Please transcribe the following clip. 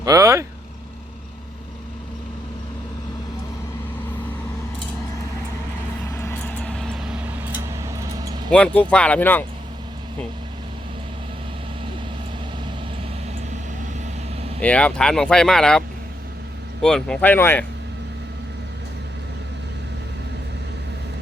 เอ้ย ม้วนกุ๊บฟ้าแล้วพี่น้อง นี่ครับฐานบังไฟมาแล้วครับ โอ้ยบังไฟหน่อย